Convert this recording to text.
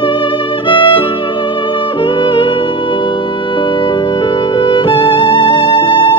(no speech)